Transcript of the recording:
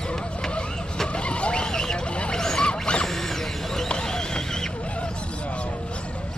No.